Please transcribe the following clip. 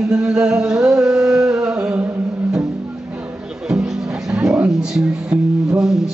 In love. 1, 2, 3, 1.